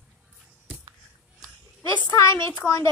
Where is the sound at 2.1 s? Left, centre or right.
Left.